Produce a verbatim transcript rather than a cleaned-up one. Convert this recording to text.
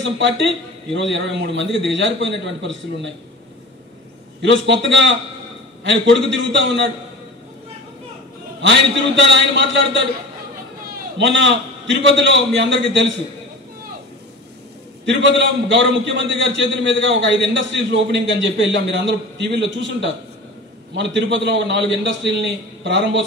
Party ఈరోజు ఇరవై మూడు మందికి దిగజారిపోయినటువంటి పరిస్థితులు ఉన్నాయి. ఈరోజు కొత్తగా ఆయన కొడుకు తిరుగుతూ ఉన్నాడు, ఆయన తిరుగుతాడు, ఆయన మాట్లాడతాడు. మొన్న తిరుపతిలో మీ అందరికీ తెలుసు, తిరుపతిలో గౌరవ ముఖ్యమంత్రి గారి చేతుల మీదుగా ఒక ఐదు ఇండస్ట్రీస్ ఓపెనింగ్ అని చెప్పి వెళ్ళాం. మీరు అందరూ టీవీలో చూసుంటారు. మన తిరుపతిలో ఒక నాలుగు ఇండస్ట్రీలని ప్రారంభోత్సవం.